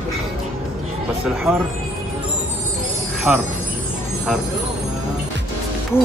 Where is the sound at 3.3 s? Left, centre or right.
Centre.